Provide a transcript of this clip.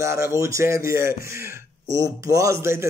Naravno, učenje. Upoznajte.